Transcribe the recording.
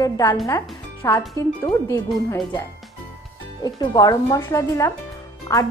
ডালনার স্বাদ কিন্তু দ্বিগুণ হয়ে যায়। একটু গরম মশলা দিলাম। আর